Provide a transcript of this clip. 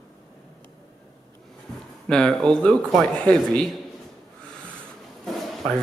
Now, although quite heavy, I